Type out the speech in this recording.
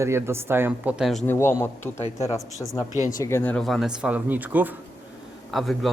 Dostają potężny łomot tutaj teraz przez napięcie generowane z falowniczków, a wygląda.